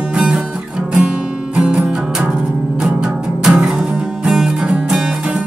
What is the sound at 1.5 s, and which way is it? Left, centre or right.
Music, centre.